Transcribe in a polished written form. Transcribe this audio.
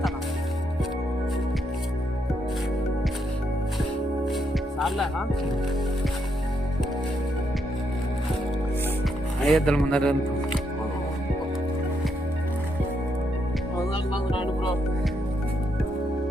ఎద్దుల ముందర. ముందర బ్రో.